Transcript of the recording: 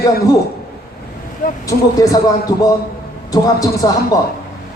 후 중국 대사관 2번, 종합청사 1번.